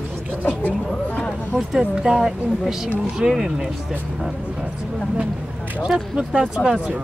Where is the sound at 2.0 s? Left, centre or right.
Centre.